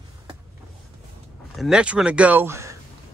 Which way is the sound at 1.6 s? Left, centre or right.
Centre.